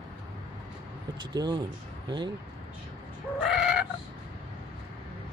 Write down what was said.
What you doing, hey?